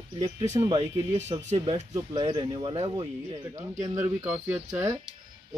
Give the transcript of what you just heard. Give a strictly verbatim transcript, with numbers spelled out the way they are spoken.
Electrician भाई के लिए सबसे बेस्ट जो प्लायर रहने वाला है वो यही रहेगा। कटिंग के अंदर भी काफ़ी अच्छा है।